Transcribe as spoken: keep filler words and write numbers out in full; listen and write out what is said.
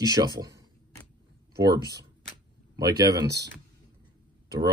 Shuffle. Forbes. Mike Evans. Darrell.